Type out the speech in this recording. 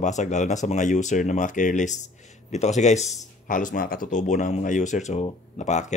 Basag, lalo na sa mga user na mga careless. Dito kasi guys, halos mga katutubo ng mga user, so napaka